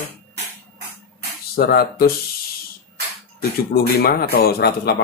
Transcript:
175 atau 180.